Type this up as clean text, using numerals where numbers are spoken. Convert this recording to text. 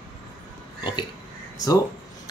Okay, so.